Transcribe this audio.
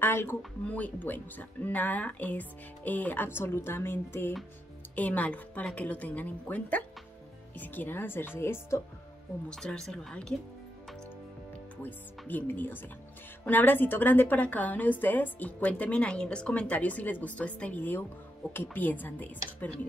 Algo muy bueno, o sea, nada es absolutamente malo, para que lo tengan en cuenta. Y si quieren hacerse esto o mostrárselo a alguien, pues bienvenido sea. Un abracito grande para cada uno de ustedes y cuéntenme ahí en los comentarios si les gustó este video o qué piensan de esto. Pero miren.